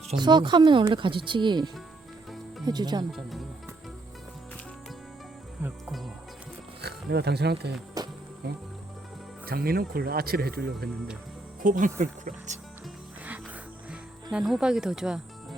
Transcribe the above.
수확하면 원래 가지치기 해주잖아. 아이고, 내가 당신한테 어? 장미넝쿨 아치를 해주려고 했는데 호박넝쿨 아치. 난 호박이 더 좋아.